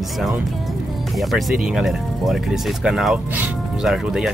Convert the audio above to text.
E a parceria, hein, galera. Bora crescer esse canal. Nos ajuda aí.